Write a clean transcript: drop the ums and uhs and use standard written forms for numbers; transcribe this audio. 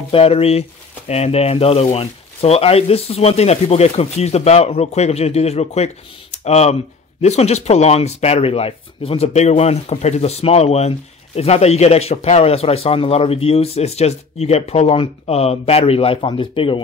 Battery, and then the other one. So this is one thing that people get confused about real quick. I'm just gonna do this real quick. This one just prolongs battery life. This one's a bigger one compared to the smaller one. It's not that you get extra power. That's what I saw in a lot of reviews. It's just you get prolonged battery life on this bigger one.